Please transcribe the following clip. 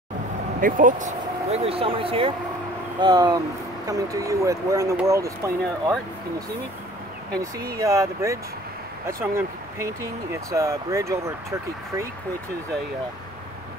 Hey folks, Gregory Summers here, coming to you with Where in the World is Plein Air Art. Can you see me? Can you see the bridge? That's what I'm going to be painting. It's a bridge over Turkey Creek, which is a